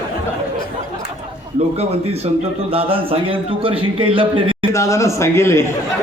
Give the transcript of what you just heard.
लोक म्हणतील, संत तू दादानं सांगेल, तू करशील काही लपले नाही, दादानं सांगेल.